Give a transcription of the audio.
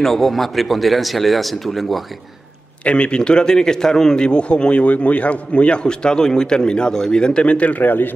Vos más preponderancia le das en tu lenguaje. En mi pintura tiene que estar un dibujo muy, muy, muy, muy ajustado y muy terminado. Evidentemente el realismo.